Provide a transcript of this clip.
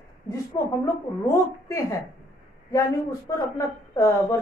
जिसको हम लोग रोकते हैं, यानी उस पर अपना।